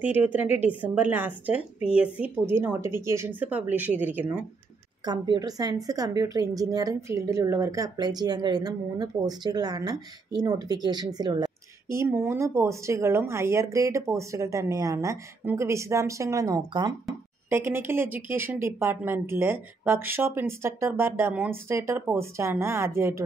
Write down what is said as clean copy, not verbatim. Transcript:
22 December last PSC പുതിയ notifications publish ചെയ്തിരിക്കുന്നു. Computer science, computer engineering ഫീൽഡിലുള്ളവർക്ക് apply ചെയ്യാൻ കഴിയുന്ന മൂന്ന് പോസ്റ്റുകളാണ് ഈ നോട്ടിഫിക്കേഷൻസിലുള്ളത്. ഈ മൂന്ന് പോസ്റ്റുകളും ഹയർ ഗ്രേഡ് പോസ്റ്റുകൾ തന്നെയാണ്. നമുക്ക് വിശദാംശങ്ങൾ നോക്കാം. ടെക്നിക്കൽ എഡ്യൂക്കേഷൻ ഡിപ്പാർട്ട്മെൻറ്റിൽ workshop instructor bar demonstrator പോസ്റ്റാണ് ആദ്യമായിട്ടുള്ളത്.